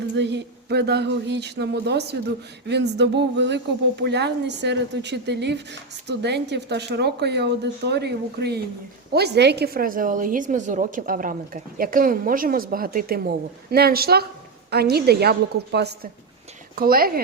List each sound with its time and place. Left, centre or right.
0.2 s a woman's voice: right